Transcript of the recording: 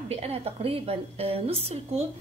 أنا تقريبا نص الكوب.